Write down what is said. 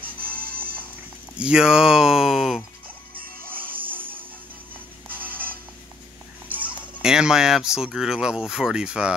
Yo! And my Absol grew to level 45.